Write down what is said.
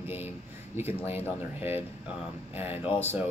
Game. You can land on their head, and also